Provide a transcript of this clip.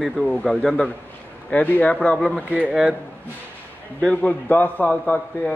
تے اوہ گل جاندا وے۔ ایہدی ایہہ پرابلم کہ ایہہ بالکل 10 سال تک تے۔